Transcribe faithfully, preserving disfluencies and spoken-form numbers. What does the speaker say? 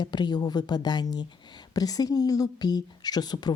При його випаданні, при сильній лупі, що супроводжується.